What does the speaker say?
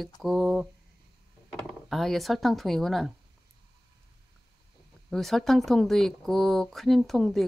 있고, 아, 이게 설탕통이구나. 여기 설탕통도 있고 크림통도.